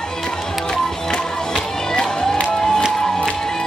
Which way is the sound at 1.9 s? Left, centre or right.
Centre.